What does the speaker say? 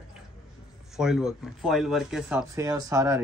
Foil work में, foil work के हिसाब से है और सारा।